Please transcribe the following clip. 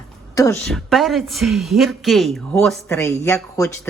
Тож, перець гіркий, гострий, як хочете.